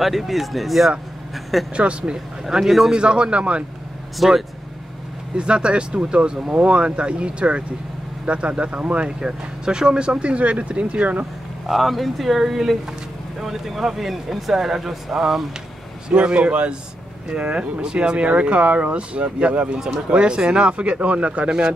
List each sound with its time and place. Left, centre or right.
0.0 s speech: centre
1.8 s speech: right
2.4 s speech: centre
3.0 s speech: right
4.2 s speech: centre
5.3 s speech: right
9.2 s speech: centre; by 11.2 s right
11.6 s speech: centre
16.1 s speech: right
21.5 s speech: centre